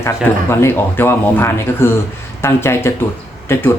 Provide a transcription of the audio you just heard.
ครับ จุดวันเลขออกแต่ว่าหมอพานเนี่ยก็คือตั้งใจจะจุด